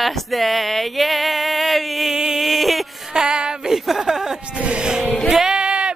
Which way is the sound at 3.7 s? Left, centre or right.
Centre.